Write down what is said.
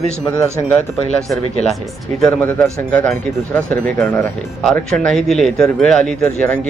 मतदारसंघात पहिला सर्वे केला आहे. इतर मतदारसंघात आणखी दुसरा सर्वे करणार आहे. आरक्षण नाही दिले तर वेळ आली तर जरांगे.